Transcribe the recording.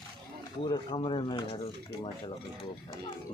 पूरे कमरे में जो है उसकी माशाल्लाह खुशबू फैली हुई।